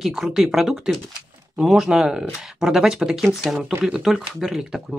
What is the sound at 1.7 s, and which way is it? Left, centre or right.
Speech, centre.